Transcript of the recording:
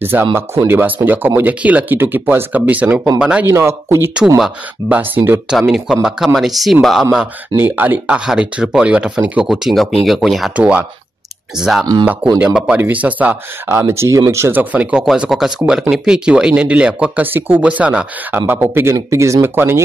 Za makundi. Basi moja kwa moja kila kitu kipo wazi kabisa, na upambanaji na kujituma, basi ndio tutaamini kwamba kama ni Simba ama ni Al Ahli Tripoli watafanikiwa kutinga kuingia kwenye hatua za makundi, ambapo hadi hivi sasa mechi hiyo imeshaweza kufanikiwa kuanza kwa kasi kubwa, lakini pia ikiwa inaendelea kwa kasi kubwa sana, ambapo piga ni kupiga zimekuwa ni nyingi.